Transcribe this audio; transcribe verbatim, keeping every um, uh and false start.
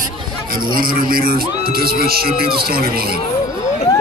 And one hundred meter participants should be at the starting line.